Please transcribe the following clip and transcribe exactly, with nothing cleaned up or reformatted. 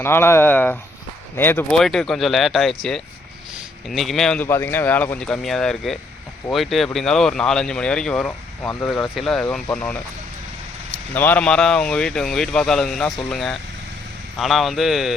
அதனால் நேற்று போயிட்டு கொஞ்சம் லேட் ஆயிடுச்சு. இன்றைக்குமே வந்து பார்த்திங்கன்னா வேலை கொஞ்சம் கம்மியாக தான் இருக்குது. போயிட்டு எப்படி இருந்தாலும் ஒரு நாலஞ்சு மணி வரைக்கும் வரும். வந்தது கடைசியில் ஏதோ ஒன்று பண்ணணும். இந்த மாதிரி மரம் உங்கள் வீட்டு உங்கள் வீட்டு பக்கத்தில் இருந்ததுன்னா சொல்லுங்கள். ஆனால் வந்து.